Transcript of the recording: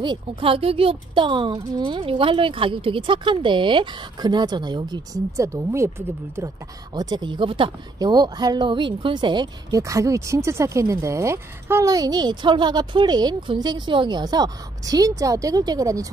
가격이 없다. 이거 할로윈 가격 되게 착한데. 그나저나 여기 진짜 너무 예쁘게 물들었다. 어쨌든 이거부터 요 할로윈 군생, 이 가격이 진짜 착했는데 할로윈이 철화가 풀린 군생 수형이어서 진짜 떼글떼글하니.